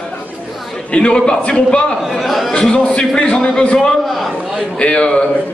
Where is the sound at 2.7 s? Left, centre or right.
Left.